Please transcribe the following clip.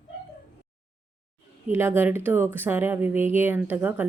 ఇలా గరిటతో ఒకసారి అవి వేగేంతగా.